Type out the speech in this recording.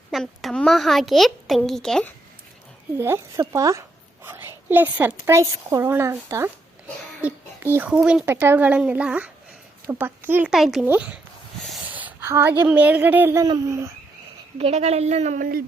ನಮ್ಮ ತಮ್ಮ ಹಾಗೆ ತಂಗಿಗೆ ಇದೆ ಸ್ವಲ್ಪ ಇಲ್ಲೇ ಸರ್ಪ್ರೈಸ್ ಕೊಡೋಣ ಅಂತ ಈ ಹೂವಿನ ಪೆಟಲ್ಗಳನ್ನೆಲ್ಲ ಸ್ವಲ್ಪ ಕೀಳ್ತಾ ಇದ್ದೀನಿ. ಹಾಗೆ ಮೇಲ್ಗಡೆ ಎಲ್ಲ ನಮ್ಮ ಗಿಡಗಳೆಲ್ಲ ನಮ್ಮನೇಲಿ.